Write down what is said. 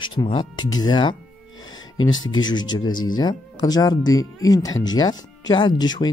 Ict n temɣart tegda, ini-as tegga ij ujeǧǧab d aziza, qa tjar-d ij n tḥenjirt, ǧa ɛad teǧǧa cway.